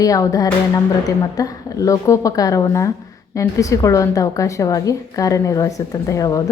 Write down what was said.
ಔದಾರ್ಯ, ನಮ್ರತೆ ಮತ್ತು ಲೋಕೋಪಕಾರವನ್ನು ನೆನಪಿಸಿಕೊಳ್ಳುವಂಥ ಅವಕಾಶವಾಗಿ ಕಾರ್ಯನಿರ್ವಹಿಸುತ್ತೆ ಅಂತ ಹೇಳ್ಬೋದು.